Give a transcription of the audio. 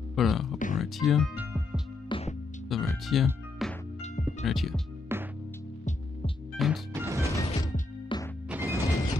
Put a hopper right here. Right here. Right here. And.